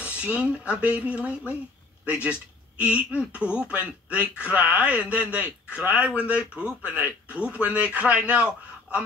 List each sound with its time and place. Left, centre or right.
0.0 s a man's voice: centre